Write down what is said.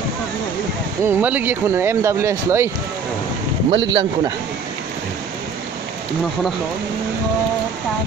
Malik ye kuna MWS lo ai. Malik langkuna. Hono, hono.